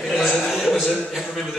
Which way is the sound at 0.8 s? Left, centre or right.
Centre.